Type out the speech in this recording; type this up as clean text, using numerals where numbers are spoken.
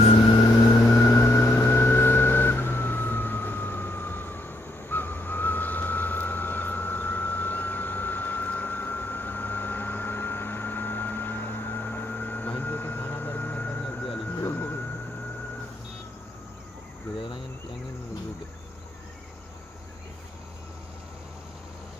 මහින්ද එක සානා බරදිනක් දන්නේ උදේ අලින්. ගෙදර නම් යන්න තියන් ඉන්නේ උදේ.